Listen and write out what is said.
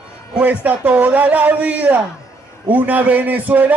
Cuesta toda la vida una Venezuela.